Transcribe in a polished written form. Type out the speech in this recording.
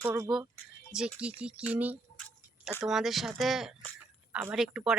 করব যে কি কি কিনি। তা তোমাদের সাথে আবার একটু পরে।